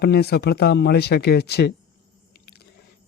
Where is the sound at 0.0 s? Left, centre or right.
Left.